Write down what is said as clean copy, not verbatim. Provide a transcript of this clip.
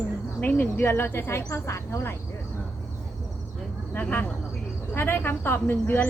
ใน1เดือนเราจะใช้ข้าวสารเท่าไหร่ นะคะ ถ้าได้คำตอบ1เดือน